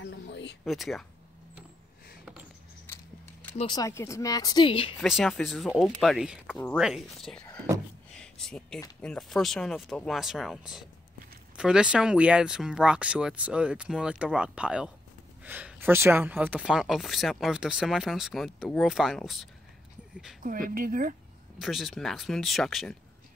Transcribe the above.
Randomly. Let's go. Looks like it's Max D. Facing off is his old buddy, Gravedigger. See, in the first round of the last round. For this round, we added some rocks to it, so it's more like the rock pile. First round of the final of the semifinals, going to the World Finals. Gravedigger versus Maximum Destruction.